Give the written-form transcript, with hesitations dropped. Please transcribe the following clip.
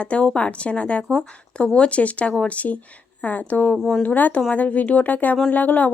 পারছে না দেখো, তবুও চেষ্টা করছি। হ্যাঁ, তো বন্ধুরা, তোমাদের ভিডিওটা কেমন লাগলো?